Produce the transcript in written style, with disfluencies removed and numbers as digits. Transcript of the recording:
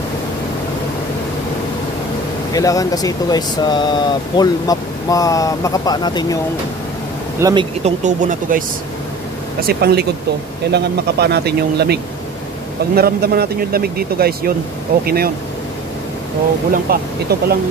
Kailangan kasi ito guys, full makapa natin yung lamig itong tubo na to guys. Kasi panglikod to, kailangan makapa natin yung lamig. Pag naramdaman natin yung lamig dito guys, yun, okay na yun. So kulang pa. Ito palang.